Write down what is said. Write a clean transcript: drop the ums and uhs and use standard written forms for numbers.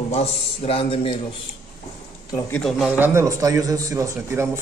Más grande, miren, los tronquitos más grandes, los tallos, esos sí los retiramos.